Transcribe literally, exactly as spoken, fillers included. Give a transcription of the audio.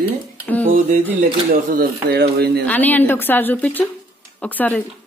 పోతే లెక్క వస్తుంది, ఏడా పోయింది అని అంటే ఒకసారి చూపించు ఒకసారి.